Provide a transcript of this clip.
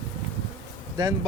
Then.